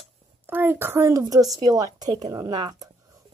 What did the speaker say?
I kind of just feel like taking a nap.